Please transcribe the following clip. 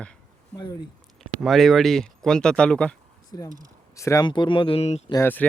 माळेवाडी. माळेवाडी. कोणता तालुका? श्रीरामपूर. श्रीरामपूरमधून.